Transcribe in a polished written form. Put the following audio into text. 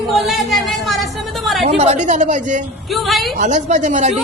बोलना है, कहना है महाराष्ट्र में तो मराठी. मग मराठीत आलं पाहिजे. क्यों भाई? आलंच पाहिजे मराठी.